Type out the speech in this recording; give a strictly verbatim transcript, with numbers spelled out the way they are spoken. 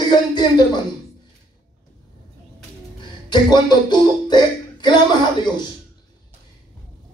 Yo entiendo, hermano, que cuando tú te clamas a Dios,